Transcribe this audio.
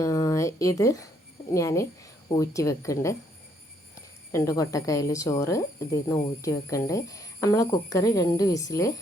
ഇത് ഞാൻ ഊറ്റി വെക്കുന്നുണ്ട്. 2 കൊട്ടക്കൈയിൽ ചോറ് ഇതിൽ നിന്ന് ഊറ്റി വെക്കുന്നുണ്ട്. നമ്മളെ കുക്കർ 2 വിസിൽ.